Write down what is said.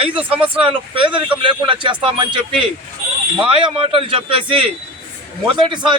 5 సంవత్సరాలు పేదరికం లేకుండా చేస్తామని చెప్పి మాయ మాటలు చెప్పేసి మొదటిసారి.